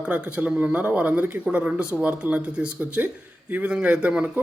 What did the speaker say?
అక్క చెల్లెమ్మలు ఉన్నారో వారందరికీ కూడా రెండు శుభవార్తలను అయితే తీసుకొచ్చి ఈ విధంగా అయితే మనకు.